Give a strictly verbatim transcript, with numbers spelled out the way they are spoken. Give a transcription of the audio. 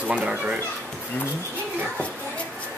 One dark, right? Mm-hmm. Okay.